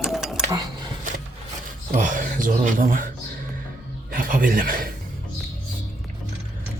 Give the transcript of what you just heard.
Oh, zor oldu ama yapabildim.